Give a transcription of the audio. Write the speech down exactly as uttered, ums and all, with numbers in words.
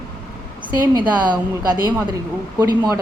Same இதாக உங்களுக்கு அதே மாதிரி கொடி மாடல்.